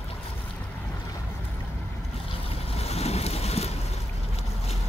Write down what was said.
(no speech)